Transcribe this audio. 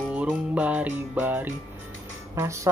Burung bari-bari.